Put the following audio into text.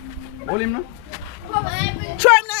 Hold him now. Throw him now.